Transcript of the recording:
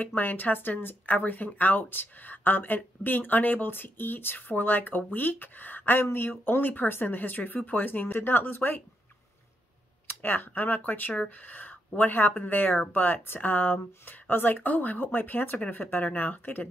My intestines, everything out, and being unable to eat for like a week. I am the only person in the history of food poisoning that did not lose weight. Yeah, I'm not quite sure what happened there, but I was like, oh, I hope my pants are going to fit better now. They did.